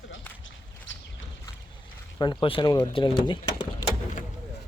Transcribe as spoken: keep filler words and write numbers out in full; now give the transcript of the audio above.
Front position కూడా original ఉంది.